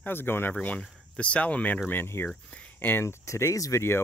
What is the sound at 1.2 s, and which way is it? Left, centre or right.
Speech, centre.